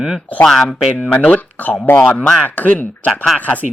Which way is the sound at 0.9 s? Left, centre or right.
Left.